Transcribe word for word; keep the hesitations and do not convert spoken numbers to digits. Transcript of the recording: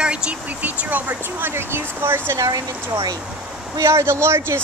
Jeep, we feature over two hundred used cars in our inventory. We are the largest.